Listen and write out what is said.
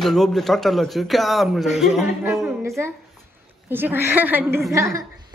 लोभले चट्ट लाग्छ क्या। हुँदैछ, हिजो खाना खाँदैछ।